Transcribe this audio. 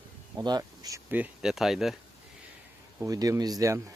O da küçük bir detaydı. Bu videomu izleyen